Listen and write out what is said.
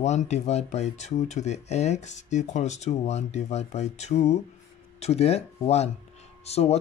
1 divided by 2 to the x equals to 1 divided by 2 to the 1. So what